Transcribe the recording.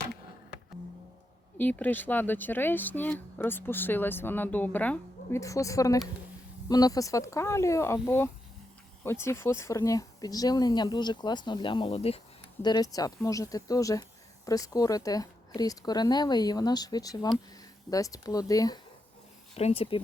І прийшла до черешні, розпушилась вона добре від фосфорних монофосфат калію або оці фосфорні підживлення дуже класно для молодих деревцят. Можете теж прискорити ріст кореневий, і вона швидше вам дасть плоди, в принципі.